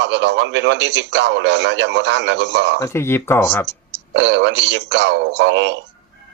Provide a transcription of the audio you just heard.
แต่ดอกมันเป็นวันที่19แล้วนะยันบ่ทันนะคุณพ่อ วันที่29ครับ เออ วันที่29ของ